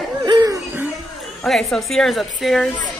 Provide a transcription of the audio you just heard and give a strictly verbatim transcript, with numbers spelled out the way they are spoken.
Okay, so Sierra's upstairs.